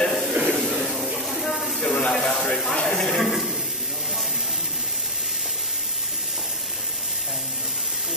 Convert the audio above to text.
It's gonna run out of battery.